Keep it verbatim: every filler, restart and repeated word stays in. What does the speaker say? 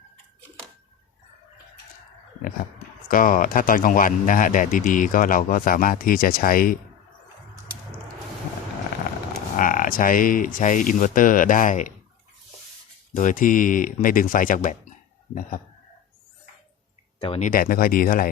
นะครับ ก็ถ้าตอนกลางวันนะฮะแดดดีๆ ก็เราก็สามารถที่จะใช้ ใช้ใช้อินเวอร์เตอร์ได้ โดยที่ไม่ดึงไฟจากแบตนะครับ แต่วันนี้แดดไม่ค่อยดีเท่าไหร่